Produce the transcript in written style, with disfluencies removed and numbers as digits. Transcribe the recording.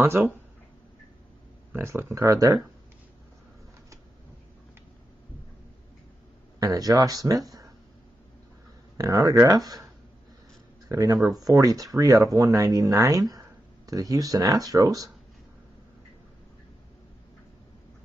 Alonso. Nice looking card there. And a Josh Smith. And an autograph. It's going to be number 43 out of 199 to the Houston Astros.